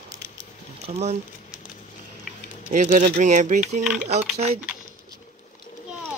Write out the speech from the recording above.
Come on. You're gonna bring everything outside? Yeah.